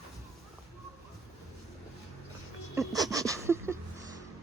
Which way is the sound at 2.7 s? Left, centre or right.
Centre.